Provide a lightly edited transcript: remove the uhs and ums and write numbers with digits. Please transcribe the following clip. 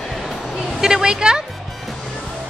Did it wake up?